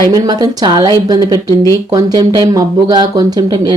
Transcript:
Climate మాత్రం చాలా ఇబ్బంది పెట్టింది. కొంచెం టైం మబ్బుగా, కొంచెం టైం.